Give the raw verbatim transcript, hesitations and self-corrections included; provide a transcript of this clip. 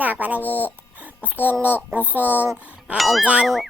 Ako nang gi Miss Kini, Missing, uh, Jan.